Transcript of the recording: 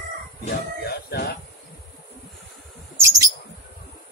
Ya biasa.